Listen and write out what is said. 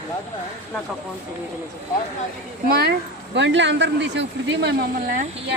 నాకు ఆ ఫోన్ తెలియదు నిజం. మా బండ్లు అందరిని తీసే ఇప్పుడు తీ మమ్మల్ని.